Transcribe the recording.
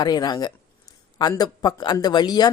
வரைகிறாங்க. அந்த வழியாக.